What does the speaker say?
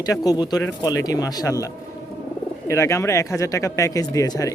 এটা কবুতরের কোয়ালিটি মাশাআল্লাহ। এর আগে আমরা 1000 টাকা প্যাকেজ দিয়েছি, আর